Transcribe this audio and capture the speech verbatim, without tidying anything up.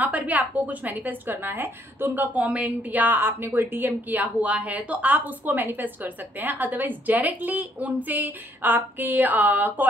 पर भी आपको कुछ मैनिफेस्ट करना है तो उनका कमेंट या आपने कोई डी एम किया हुआ है तो आप उसको मैनिफेस्ट कर सकते हैं। अदरवाइज डायरेक्टली उनसे आपके कॉल।